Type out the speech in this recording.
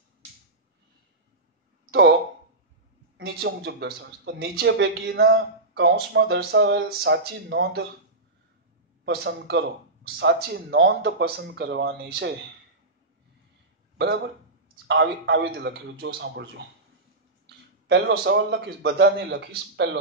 તો નીચે મુજબ દર્શાવે. તો નીચે પૈકીના કૌંસમાં દર્શાવેલ સાચી નોંધ પસંદ કરો. સાચી નોંધ પસંદ કરવાની છે, બરાબર? આવી રીતે લખેલું, જો સાંભળજો. પહેલો સવાલ લખીશ, બધા નહીં લખીશ, પહેલો.